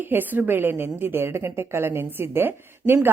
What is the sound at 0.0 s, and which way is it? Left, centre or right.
A woman's voice, right.